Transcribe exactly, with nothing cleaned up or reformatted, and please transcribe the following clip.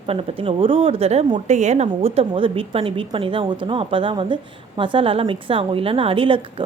பண்ண பார்த்தீங்கன்னா ஒரு ஒரு தடவை முட்டையை நம்ம ஊற்றும் போது பீட் பண்ணி பீட் பண்ணி தான் ஊற்றணும். அப்போ தான் வந்து மசாலாலாம் மிக்ஸ் ஆகும். இல்லைன்னா அடியில்.